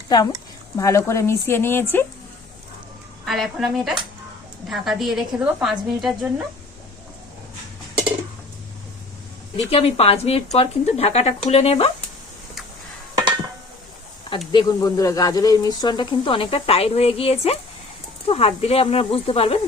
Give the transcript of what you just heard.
আমি ভালো করে মিশিয়ে নিয়েছি। আর এখন আমি এটা ঢাকা দিয়ে রেখে দেবো 5 মিনিটের জন্য। এদিকে আমি 5 মিনিট পর কিন্তু ঢাকাটা খুলে নেব। আর দেখুন বন্ধুরা, গাজরের মিশ্রণটা কিন্তু অনেকটা টাইট হয়ে গিয়েছে, তো হাত দিলে আপনারা বুঝতে পারবেন।